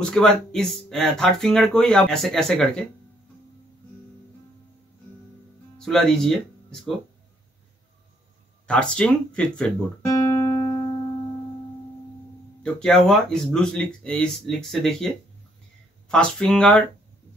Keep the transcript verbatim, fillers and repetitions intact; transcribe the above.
उसके बाद इस थर्ड फिंगर को ही आप ऐसे ऐसे करके सुला दीजिए इसको, third string fifth fretboard. तो क्या हुआ इस ब्लूज लिक इस लिक से देखिए, फर्स्ट फिंगर।